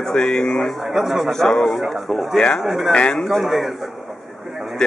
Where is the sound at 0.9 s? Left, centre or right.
Centre.